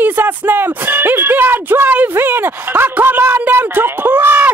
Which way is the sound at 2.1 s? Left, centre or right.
Right.